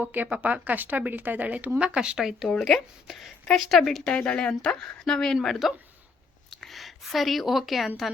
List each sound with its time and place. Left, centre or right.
0.0 s speech: right
1.8 s speech: right
2.5 s speech: centre
3.1 s a woman's voice: centre
4.0 s speech: left; by 7.9 s centre